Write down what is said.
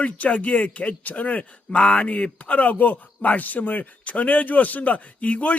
골짜기의 개천을 많이 파라고 말씀을 전해 주었습니다. 이골.